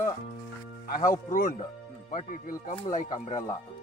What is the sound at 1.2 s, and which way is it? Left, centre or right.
Speech, left.